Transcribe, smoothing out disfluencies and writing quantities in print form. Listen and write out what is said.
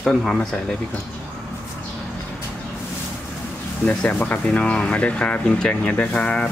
ต้นหอมมาใส่เลยพี่ก่อน เดี๋ยวแซ่บบ่ครับพี่น้อง มาเด้อครับ กินแกงเห็ดเด้อครับ